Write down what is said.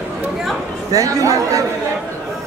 Thank you ma'am, thank you.